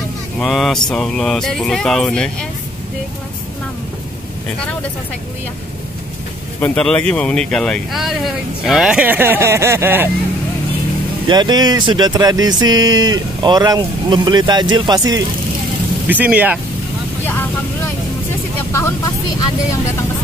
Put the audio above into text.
Masya Allah, 10 tahun ya. SD kelas 6. Sekarang udah selesai kuliah. Bentar lagi mau menikah lagi. Aduh, insya Allah. Jadi sudah tradisi orang membeli takjil pasti di sini ya? Ya alhamdulillah, maksudnya setiap tahun pasti ada yang datang ke sini.